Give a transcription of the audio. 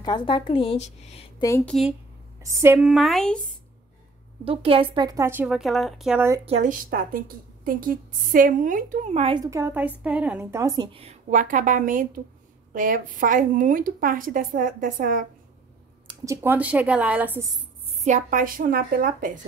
Casa da cliente tem que ser mais do que a expectativa que ela está. Tem que ser muito mais do que ela tá esperando. Então, assim, o acabamento faz muito parte de quando chega lá, ela se apaixonar pela peça.